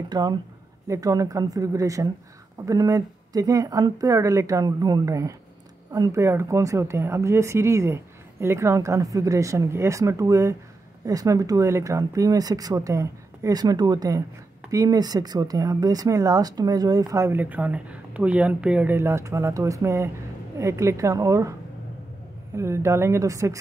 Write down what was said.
Electronic configuration. अब इनमें देखें अनपेयर्ड इलेक्ट्रॉन ढूंढ रहे हैं, अनपेयर्ड कौन से होते हैं। अब ये सीरीज़ है इलेक्ट्रॉन कॉन्फ़िगरेशन की, एस में 2 है, एस में भी 2 है इलेक्ट्रॉन, पी में 6 होते हैं, एस में 2 होते हैं, पी में 6 होते हैं। अब इसमें लास्ट में जो है 5 इलेक्ट्रॉन है, तो ये अनपेयर्ड है लास्ट वाला, तो इसमें एक इलेक्ट्रॉन और डालेंगे तो 6।